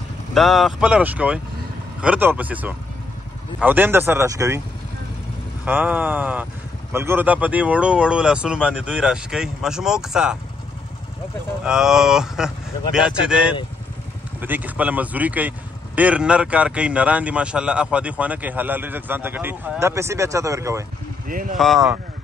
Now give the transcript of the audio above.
دا خپله رش کوئ، غره ته ورپسې سو او دی هم در سره رش کوي. ها ملګرو، دا په دې وړو وړو لاسونو باندې دوی رش کوي. ماشومه وکسه او بیا چې دی په دې کې خپله مزدوري کوي، ډېر نر کار کوي، نران دي ماشاءالله، اخوا دې خوا نه کوي، حلال رزق ځان ته ګټي. دا پیسې بیا چاته ورکوئ؟ ها.